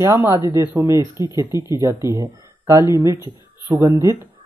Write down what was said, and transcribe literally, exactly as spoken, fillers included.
SIAM आदि देशों में इसकी खेती की जाती है। काली मिर्च सुगंधित।